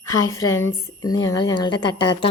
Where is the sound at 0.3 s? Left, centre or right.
Centre.